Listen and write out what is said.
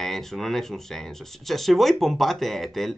Senso, non ha nessun senso. Cioè, se voi pompate Ethel,